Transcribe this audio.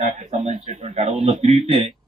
శాఖకు సంబంధించినటువంటి అడవుల్లో తిరిగితే.